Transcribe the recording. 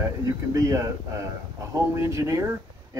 You can be a home engineer.